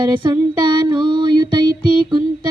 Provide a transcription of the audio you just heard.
ಸೊಂಟ ನೋಯುತೈತಿ ಕುಂತ.